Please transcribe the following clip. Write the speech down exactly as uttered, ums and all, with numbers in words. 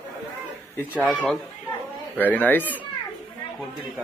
ये चार shawl. Very nice. खोल के दिखा।